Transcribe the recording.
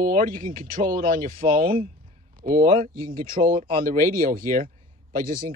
Or you can control it on your phone, or you can control it on the radio here by just